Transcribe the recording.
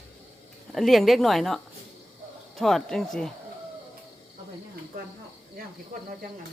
เลี้ยงเด็กหน่อยเนาะทอดจังซี่ เอาไปย่างก่อนเนาะย่างที่คนเนาะจังอัน